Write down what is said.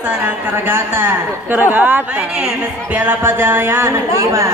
Ng Karagatan. Karagatan. My name is Bella Padilla ng Iba.